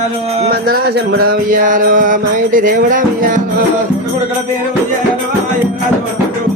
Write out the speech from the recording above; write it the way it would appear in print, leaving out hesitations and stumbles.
మందరా శంభుడా ఉయ్యాలో, మా ఇంటి దేవుడా ఉయ్యాలో. కొడుకుల పేరు ఉయ్యాలో.